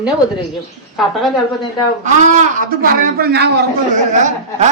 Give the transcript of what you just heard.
നിന്നെ ഉപദ്രവിക്കും. കട്ടകൻ ചിലപ്പോ നിന്റെ ആ, അത് പറഞ്ഞപ്പോൾ ഞാൻ ഓർത്തത്.